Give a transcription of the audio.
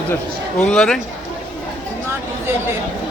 Onların Bunlar 150.